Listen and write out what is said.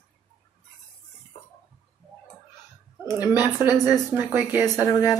मैं फ्रेंड्स इसमें कोई केसर वगैरह।